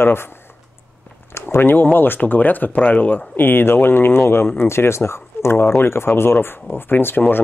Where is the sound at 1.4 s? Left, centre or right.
Left.